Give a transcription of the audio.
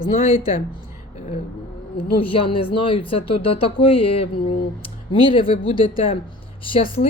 Знаєте, ну я не знаю, це то до такої міри ви будете щасливі.